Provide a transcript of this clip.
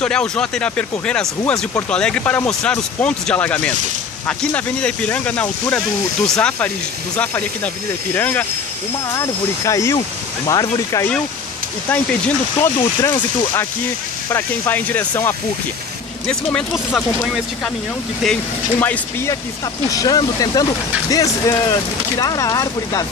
Editorial J irá percorrer as ruas de Porto Alegre para mostrar os pontos de alagamento. Aqui na Avenida Ipiranga, na altura do Zaffari aqui na Avenida Ipiranga, uma árvore caiu e está impedindo todo o trânsito aqui para quem vai em direção à PUC. Nesse momento vocês acompanham este caminhão que tem uma espia que está puxando, tentando tirar a árvore da